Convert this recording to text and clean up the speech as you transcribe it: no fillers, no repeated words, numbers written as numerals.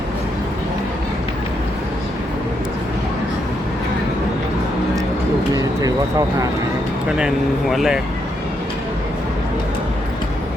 ลูกนี้ถือว่าเข้าห่างนะครับคะแนนหัวแรก